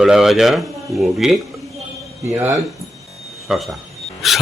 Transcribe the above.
ছোলা ভাজা, মুড়ি, পেঁয়াজ, শসা।